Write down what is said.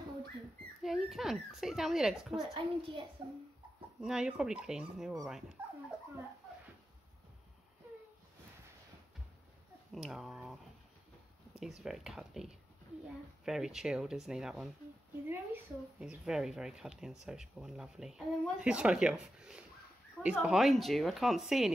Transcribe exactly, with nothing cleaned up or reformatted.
Hold him. Yeah, you can. Sit down with your legs crossed. Wait, I need to get some. No, you're probably clean. You're all right. Right. Aw. He's very cuddly. Yeah. Very chilled, isn't he, that one? He's very soft. He's very, very cuddly and sociable and lovely. And then where's He's trying to get off. He's behind you. I can't see anything.